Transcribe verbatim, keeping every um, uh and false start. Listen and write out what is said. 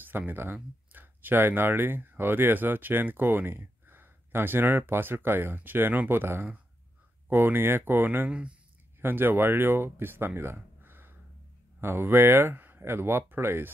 비슷합니다. Jai nali 어디에서 젠 꼬니 당신을 봤을까요? 젠은 보다, 꼬니의 꼬는 현재 완료 비슷합니다. Where, at what place.